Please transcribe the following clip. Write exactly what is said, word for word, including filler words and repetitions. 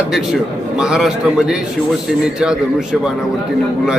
अध्यक्ष महाराष्ट्रामध्ये शिवसेनेच्या धनुष्यबाणावरती निवडून आले.